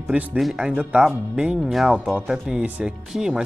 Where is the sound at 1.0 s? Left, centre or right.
Centre.